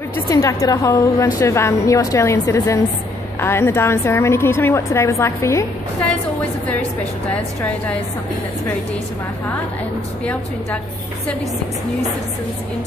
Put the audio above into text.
We've just inducted a whole bunch of new Australian citizens in the Darwin ceremony. Can you tell me what today was like for you? Today is always a very special day. Australia Day is something that's very dear to my heart, and to be able to induct 76 new citizens into